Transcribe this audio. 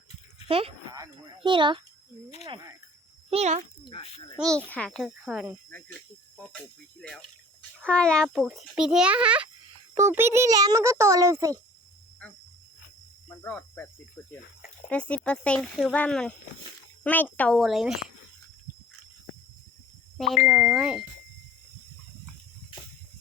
เฮ้ ขาหนูน่ะ นี่เหรอ นี่เหรอ ใช่นั่นแหละ นี่ค่ะทุกคน นั่นคือพ่อปลูกปีที่แล้ว พ่อเราปลูกปีที่แล้วฮะ ปลูกปีที่แล้วมันก็โตเลยสิ มันรอด 80% 80%คือว่ามันไม่โตเลยน้อย